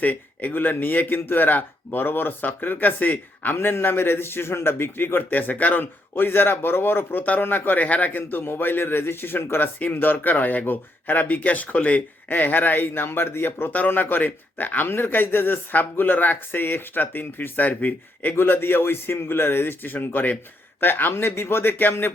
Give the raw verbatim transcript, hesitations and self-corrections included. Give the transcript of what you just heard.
এগুলো নিয়ে কিন্তু এরা বড় বড় চক্রের কাছে আমনের নামে রেজিস্ট্রেশনটা বিক্রি করতে আছে। কারণ ওই যারা বড় বড় প্রতারণা করে, হেরা কিন্তু মোবাইলের রেজিস্ট্রেশন করা সিম দরকার হয় এগো, হেরা বিকাশ খোলে, হ্যাঁ, হেরা এই নাম্বার দিয়ে প্রতারণা করে। তাই আমনের কাছ দিয়ে যে সাপগুলো রাখছে এক্সট্রা তিন ফিট চার ফিট, এগুলো দিয়ে ওই সিমগুলো রেজিস্ট্রেশন করে। তাই আমনে বিপদে কেমনে?